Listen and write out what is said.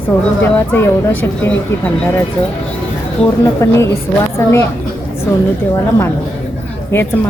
सोनूदेवाचं एवढं शक्ती आहे की भंडाऱ्याचं पूर्णपणे विश्वासाने सोनूदेवाला मानव हेच.